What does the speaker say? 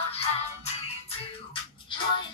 How do you do?